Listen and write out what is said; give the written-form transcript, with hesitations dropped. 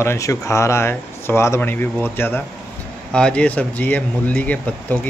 और अंशु खा रहा है, स्वाद बनी भी बहुत ज़्यादा। आज ये सब्जी है मूली के पत्तों की।